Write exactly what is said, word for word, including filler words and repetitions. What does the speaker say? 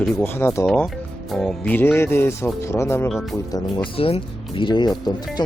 그리고 하나 더, 어, 미래에 대해서 불안함을 갖고 있다는 것은 미래의 어떤 특정